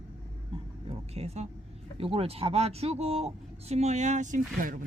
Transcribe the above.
이렇게 해서 요거를 잡아주고 심어야 심기가 여러분.